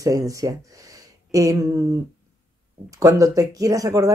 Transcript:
Cuando te quieras acordar.